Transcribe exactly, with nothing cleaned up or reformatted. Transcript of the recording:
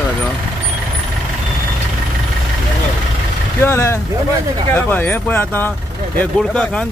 कितें जालें? हे पळय, हे पळय आतां हे गुडखा खान.